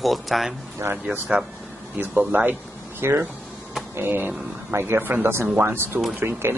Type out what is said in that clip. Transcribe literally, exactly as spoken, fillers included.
Whole time I just have this Bud Light here, and my girlfriend doesn't want to drink any.